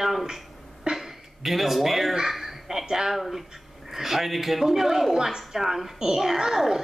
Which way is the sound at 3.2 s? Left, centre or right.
Centre.